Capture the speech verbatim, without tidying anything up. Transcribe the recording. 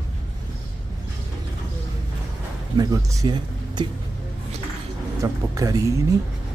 Negozietti troppo carini.